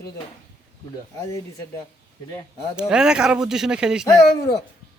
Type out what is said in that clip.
আজ এই ডিসাইডটা। না, কারো বুদ্ধি শুনে খেলিস না। এই মুরো।